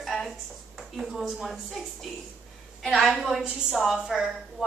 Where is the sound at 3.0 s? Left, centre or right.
Centre.